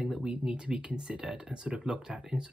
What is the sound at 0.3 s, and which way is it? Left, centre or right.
Speech, right.